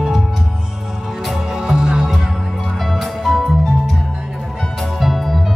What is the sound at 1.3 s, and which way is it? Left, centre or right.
Music, centre.